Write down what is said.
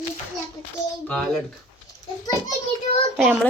പാലെടുക്കാം. നമ്മൾ.